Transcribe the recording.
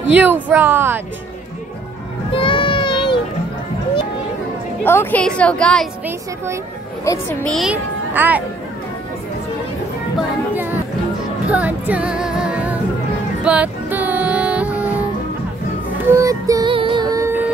Yuvraj. Yay! Okay, so guys, basically, it's me at Panta. But.